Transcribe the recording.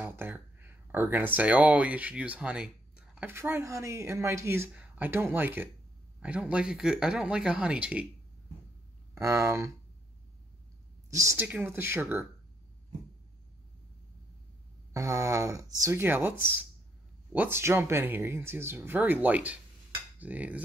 Out there are going to say, oh, you should use honey. I've tried honey in my teas. I don't like it. I don't like a honey tea. Just sticking with the sugar. So yeah, let's jump in here. You can see it's very light. See, this